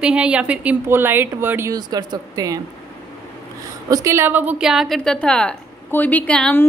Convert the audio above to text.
हैं या फिर impolite word use कर सकते हैं। उसके अलावा वो क्या करता था, कोई भी काम।